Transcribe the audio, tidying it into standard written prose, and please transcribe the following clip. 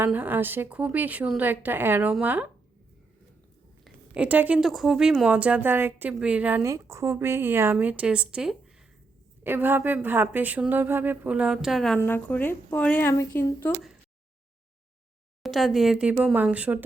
আসে, খুবই সুন্দর একটা অ্যারোমা। এটা কিন্তু খুবই মজাদার একটি বিরিয়ানি, খুবই ইয়ামি টেস্টি। এভাবে ভাপে সুন্দরভাবে পোলাওটা রান্না করে পরে আমি কিন্তু এটা দিয়ে দিব মাংসটা।